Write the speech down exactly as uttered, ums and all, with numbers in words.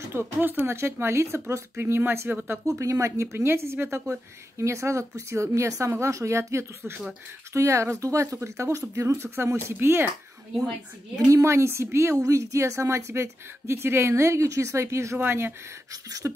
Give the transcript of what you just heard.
Что просто начать молиться, просто принимать себя вот такую, принимать непринятие себя такое. И меня сразу отпустило. Мне самое главное, что я ответ услышала, что я раздуваюсь только для того, чтобы вернуться к самой себе. Внимание себе. Внимание себе, увидеть, где я сама тебя, где теряю энергию через свои переживания, что, что